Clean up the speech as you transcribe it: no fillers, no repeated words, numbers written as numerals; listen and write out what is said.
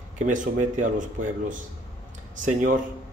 que me somete a los pueblos. Señor,